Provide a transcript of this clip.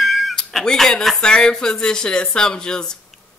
We get in a certain position and something just.